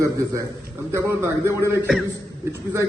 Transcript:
गरजेचं आहे. आणि त्यामुळे नागदेववाडीला 120 HPचा.